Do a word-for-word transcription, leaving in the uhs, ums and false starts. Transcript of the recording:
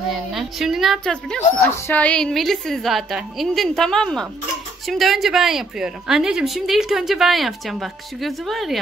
Yerine. Şimdi ne yapacağız biliyor musun? Aşağıya inmelisin zaten. İndin, tamam mı? Şimdi önce ben yapıyorum. Anneciğim, şimdi ilk önce ben yapacağım bak. Şu gözü var ya.